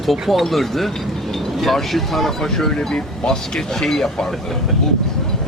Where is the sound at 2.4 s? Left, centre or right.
Centre.